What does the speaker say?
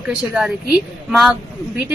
లోకేష్ గారికి మా బీటీ.